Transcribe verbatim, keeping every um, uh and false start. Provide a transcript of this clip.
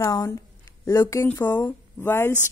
Around looking for wild.